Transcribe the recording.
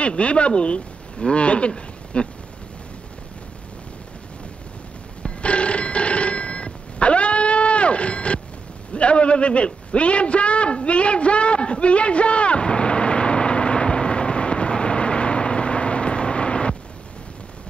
V Babu. Hello VM Saab, VM Saab, VM Saab.